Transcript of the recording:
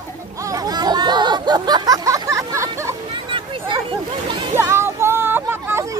Ya Allah, makasih.